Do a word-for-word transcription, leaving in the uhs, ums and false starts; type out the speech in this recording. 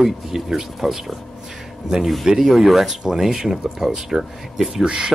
Here's the poster. And then you video your explanation of the poster. If you're